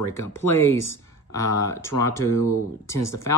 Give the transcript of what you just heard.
Break up plays. Toronto tends to foul.